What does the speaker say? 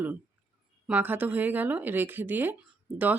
মাখা তো হয়ে গেল, রেখে দিয়ে 10।